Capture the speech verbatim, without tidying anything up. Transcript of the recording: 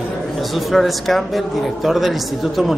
Jesús Flores Campbell, director del Instituto Municipal.